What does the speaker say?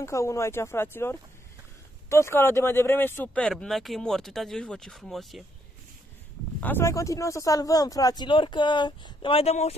Încă unul aici, fraților. Tot ca de mai devreme, superb, n-ai că e mort. Uitați-vă voi ce frumos e. Asta mai continuăm să salvăm, fraților, că le mai dăm o.